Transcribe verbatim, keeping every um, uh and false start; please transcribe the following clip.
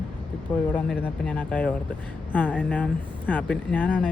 ഇപ്പോൾ ഇവിടെ വന്നിരുന്നപ്പോൾ ഞാൻ ആ കാര്യം ഓർത്ത്. ആ എന്നാ ആ പിന്നെ ഞാനാണ്.